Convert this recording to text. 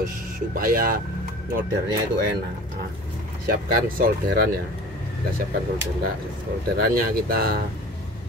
Supaya nyoldernya itu enak. Nah, siapkan solderan ya. Kita siapkan solderannya kita.